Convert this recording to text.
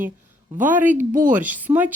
Варить борщ смачний.